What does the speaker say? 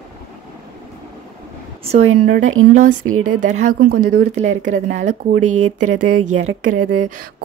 So என்னோட in-laws வீடு தர்காவுக்கும் கொஞ்சம் தூரத்தில் இருக்கிறதுனால கூடு ஏற்றுறது இறக்குறது.